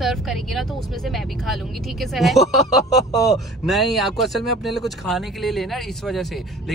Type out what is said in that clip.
सर्व करेंगे ना तो उसमें से मैं भी खा लूंगी, ठीक है सहर? नहीं, आपको असल में अपने लिए कुछ खाने के लिए लेना है इस वजह से।